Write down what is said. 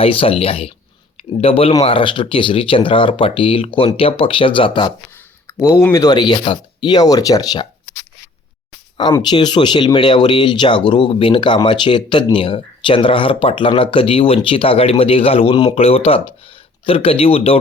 चालली आहे. डबल महाराष्ट्र केसरी चंद्रहार पाटील कोणत्या पक्षात जातात व उमेदवारी घेतात यावर चर्चा. आमचे सोशल मीडियावरील जागरूक बिनकामाचे तज्ज्ञ चंद्रहार पाटलांना कधी वंचित आघाडीमध्ये घालवून मोकळे होतात, तर कधी उद्धव.